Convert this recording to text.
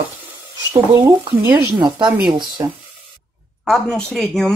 Чтобы лук нежно томился. Одну среднюю.